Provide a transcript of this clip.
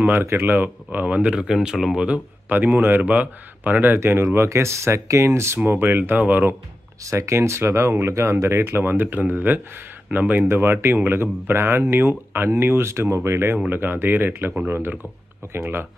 மார்க்கெட்டில் வந்துட்டுருக்குன்னு சொல்லும்போது 13,000 ரூபாய், 12,500 ரூபாய்க்கே செகண்ட்ஸ் மொபைல் தான் வரும். செகண்ட்ஸில் தான் உங்களுக்கு அந்த ரேட்டில் வந்துட்டு இருந்தது. நம்ம இந்த வாட்டி உங்களுக்கு brand new unused மொபைலே உங்களுக்கு அதே ரேட்டில் கொண்டு வந்திருக்கோம். ஓகேங்களா?